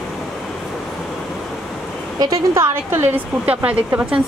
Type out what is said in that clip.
এটা কিন্তু আরেকটা লেডিস কুর্তি আপনারা দেখতে পাচ্ছেন।